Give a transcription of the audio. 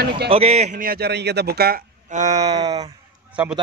Oke, ini acaranya kita buka sambutan.